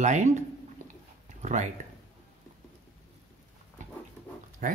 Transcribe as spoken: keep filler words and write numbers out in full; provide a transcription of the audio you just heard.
Blind write, right?